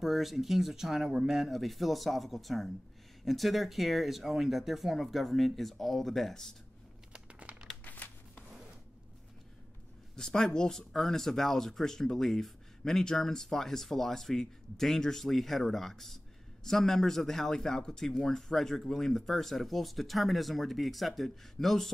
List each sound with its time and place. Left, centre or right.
0.0 s speech: centre
7.1 s crumpling: right
7.8 s a sound: left
10.1 s speech: centre